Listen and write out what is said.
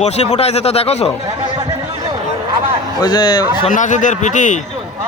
বসি ফুটাইছে তো দেখোছো, ওই যে সন্ন্যাসীদের পিঠি।